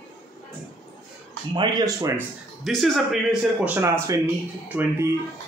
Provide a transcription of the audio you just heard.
My dear students, this is a previous year question asked in NEET 20.